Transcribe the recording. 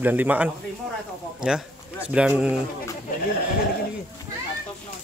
95-an. Ya, 9.